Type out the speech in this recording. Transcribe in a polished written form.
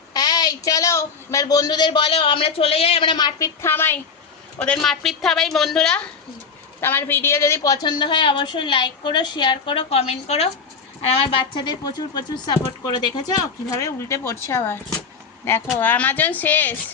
এই চলো এবার বন্ধুদের বলো আমরা চলে যাই, আমরা মারপিট থামাই, ওদের মারপিট থামাই বন্ধুরা। তো আমার ভিডিও যদি পছন্দ হয় অবশ্যই লাইক করো, শেয়ার করো, কমেন্ট করো, আর আমার বাচ্চাদের প্রচুর প্রচুর সাপোর্ট করো। দেখেছো কিভাবে উল্টে পড়ছে আবার, দেখো আমাজন শেষ।